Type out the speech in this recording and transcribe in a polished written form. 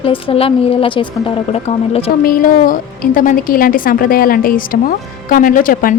ప్లేస్లలో మీరు ఎలా చేసుకుంటారో కూడా కామెంట్లో చెప్పండి. మీలో ఎంతమందికి ఇలాంటి సంప్రదాయాలు అంటే ఇష్టమో కామెంట్లో చెప్పండి.